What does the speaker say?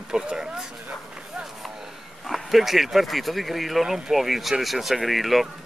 Importante. Perché il partito di Grillo non può vincere senza Grillo.